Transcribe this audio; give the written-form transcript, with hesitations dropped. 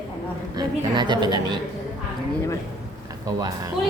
อ่ะก็น่าจะเป็นอันนี้ อย่างนี้ใช่ไหม อ่ะก็วาง